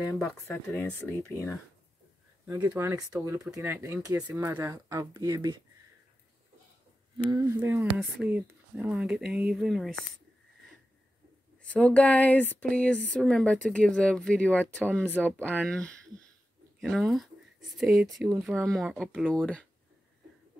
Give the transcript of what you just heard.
Then box that to then sleep, you know. I get one next towel put in it in case the mother have baby. They want to sleep. They want to get their evening rest. So guys, please remember to give the video a thumbs up and, you know, stay tuned for a more upload.